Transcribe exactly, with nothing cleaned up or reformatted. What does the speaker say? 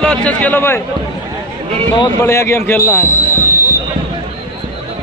अच्छे से खेलो भाई, बहुत बढ़िया गेम खेलना है।